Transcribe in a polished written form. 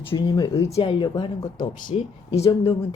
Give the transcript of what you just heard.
주님을 의지하려고 하는 것도 없이 이 정도면.